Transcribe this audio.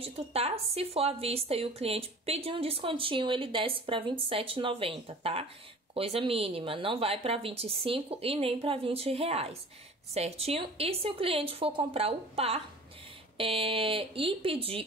Tá? Se for à vista e o cliente pedir um descontinho, ele desce para R$ 27,90, tá? Coisa mínima, não vai para 25 e nem para R$ 20, certinho? E se o cliente for comprar o par e pedir